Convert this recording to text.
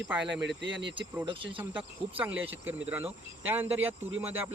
पाहायला मिळते आणि याची प्रोडक्शन क्षमता खूप चांगली आहे शेतकरी मित्रांनो. त्यानंतर या तुरीमध्ये आपल्याला.